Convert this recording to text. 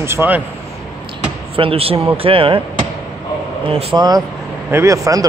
It's fine. Fenders seem okay, right? And 5. Maybe a fender.